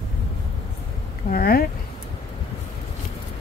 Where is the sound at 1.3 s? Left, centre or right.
Left.